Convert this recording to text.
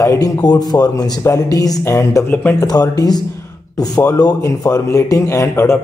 Guiding code for municipalities and development authorities to follow in formulating and adopting.